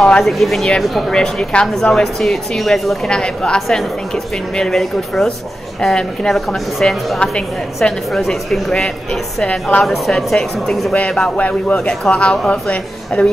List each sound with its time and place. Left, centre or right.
0.0 s speech: centre
3.1 s speech: centre